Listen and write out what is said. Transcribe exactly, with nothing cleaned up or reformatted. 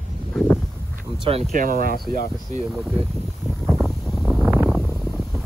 I'm gonna turn the camera around so y'all can see it a little bit.